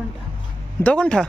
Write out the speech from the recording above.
2 घंटा।